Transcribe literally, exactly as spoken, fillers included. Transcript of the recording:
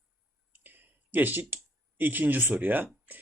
Geçtik ikinci soruya.